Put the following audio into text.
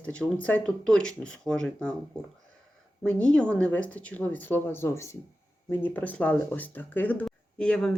Вистачило. Ну, цей тут точно схожий на ампур. Мені його не вистачило від слова зовсім. Мені прислали ось таких два. І я вам